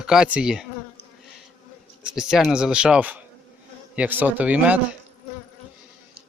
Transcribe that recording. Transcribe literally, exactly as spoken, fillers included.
Акації спеціально залишав як сотовий мед.